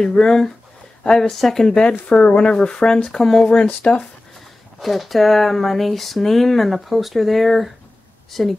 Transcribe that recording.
Room. I have a second bed for whenever friends come over and stuff. Got my nice name and a poster there. Sydney.